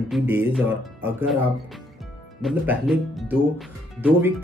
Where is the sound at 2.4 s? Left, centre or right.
Centre.